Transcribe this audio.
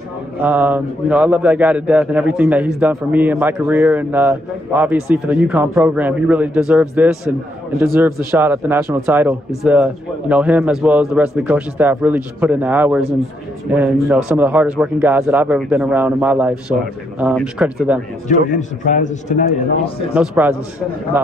I love that guy to death and everything that he's done for me in my career and obviously for the UConn program. He really deserves this and deserves the shot at the national title. He's, him as well as the rest of the coaching staff really just put in the hours and some of the hardest working guys that I've ever been around in my life. So just credit to them. Joey, any surprises tonight at all? No surprises. No.